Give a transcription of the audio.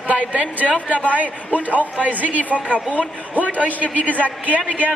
Bei Ben Dörf dabei und auch bei Siggi von Carbon. Holt euch hier, wie gesagt, gerne, gerne.